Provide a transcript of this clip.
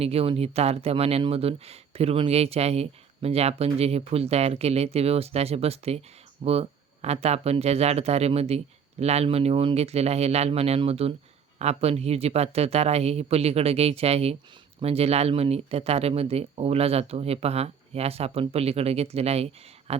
घेऊन ही तार त्या मण्यांमधून फिरवून घ्यायची आहे. म्हणजे आपण जे हे फूल तयार केले ते व्यवस्थित असे बसते. व आता आपण ज्या जाड तारेमध्ये लाल मणी ओवून घेतलेला आहे, लाल मण्यांमधून आपण ही जी पातळ तार आहे ही पलीकडे घ्यायची आहे. म्हणजे लाल मणी त्या तारेमध्ये ओवला जातो. हे पहा, हे असं आपण पलीकडे घेतलेलं आहे.